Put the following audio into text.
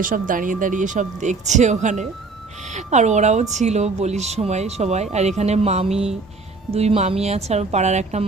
সব দাঁড়িয়ে দাঁড়িয়ে সব দেখছে ওখানে, আর ওরাও ছিল বলির সময় সবাই। আর এখানে মামি, দুই মামি আছে, আর পাড়ার একটা।